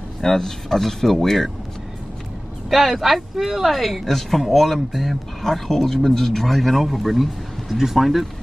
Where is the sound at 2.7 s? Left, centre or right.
Centre.